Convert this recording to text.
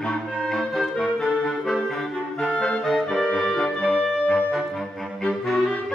(no speech)